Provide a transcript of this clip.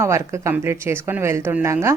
ఆ work complete చేసుకొని వెళ్తుండగా.